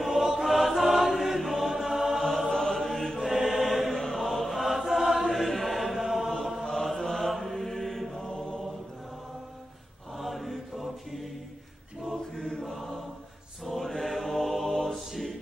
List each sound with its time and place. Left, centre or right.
0.0 s chant: centre
0.4 s choir: centre
2.1 s choir: centre
2.5 s choir: centre
3.2 s choir: centre
3.9 s choir: centre
5.3 s chant: centre
6.6 s mantra: centre
8.3 s mantra: left
10.1 s mantra: centre
12.0 s choir: centre
13.7 s chant: centre